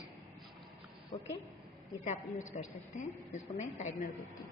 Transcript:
Okay, इसे आप use कर सकते हैं। इसको मैं साइड में रख देती हूँ।